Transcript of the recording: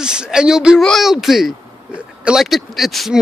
And you'll be royalty. Like it's.